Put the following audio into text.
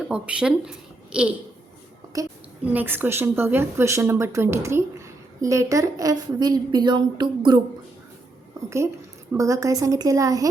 Option A. Okay, next question पाहूया. Question number 23, letter F will belong to group. Okay, बघा काय सांगितलेलं आहे.